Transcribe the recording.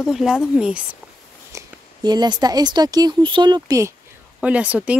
Todos lados mismo. Y él hasta esto aquí es un solo pie. Olha só, tem.